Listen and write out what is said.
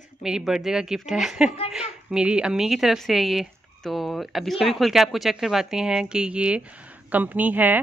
मेरी बर्थडे का गिफ्ट है मेरी अम्मी की तरफ से है ये। तो अब इसको भी खोल के आपको चेक करवाते हैं कि ये कंपनी है।